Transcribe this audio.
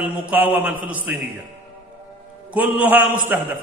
المقاومة الفلسطينية كلها مستهدفة.